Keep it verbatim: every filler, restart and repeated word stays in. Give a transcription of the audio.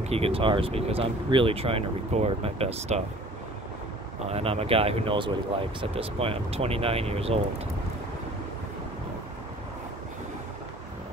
Guitars because I'm really trying to record my best stuff. Uh, and I'm a guy who knows what he likes at this point. I'm twenty-nine years old.